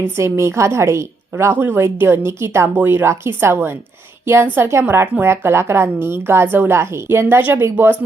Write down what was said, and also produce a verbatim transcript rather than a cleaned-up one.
चे मेघा धाडे, राहुल वैद्य, निकी तांबोळी, राखी सावंत यांसारख्या मराठमोळ्या कलाकारांनी गाजवलं आहे. यंदाच्या बिग बॉस.